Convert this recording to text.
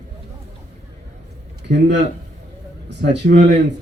కింద సచివాలయం.